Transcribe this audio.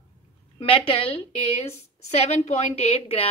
Metal is 7.8 gram.